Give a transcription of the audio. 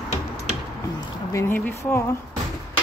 I've been here before.